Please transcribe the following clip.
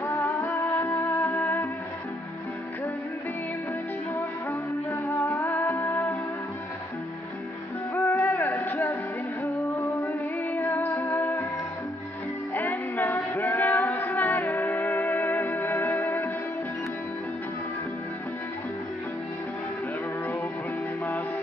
Far couldn't be much more from the heart. Forever trusting who we are, and nothing else matters. Never opened my